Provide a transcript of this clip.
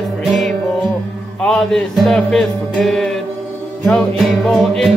For evil. All this stuff is for good. No evil in.